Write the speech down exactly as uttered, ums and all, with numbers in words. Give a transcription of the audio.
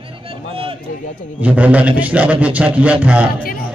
ये बॉलर ने पिछला ओवर भी अच्छा किया था।